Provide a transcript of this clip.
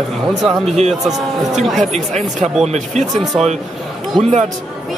Und zwar haben wir hier jetzt das ThinkPad X1 Carbon mit 14 Zoll, 100.